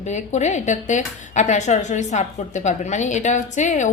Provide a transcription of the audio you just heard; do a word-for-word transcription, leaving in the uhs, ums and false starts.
Bake করে এটাতে আপনারা সরাসরি সার্ভ করতে পারবেন। মানে এটা হচ্ছে।